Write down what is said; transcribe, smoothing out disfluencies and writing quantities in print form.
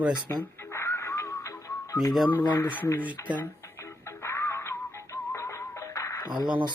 Resmen. Midem bulandı şu müzikten. Allah nasıl